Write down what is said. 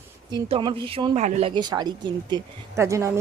কিন্তু আমার ভীষণ ভালো লাগে শাড়ি কিনতে, তার জন্য আমি।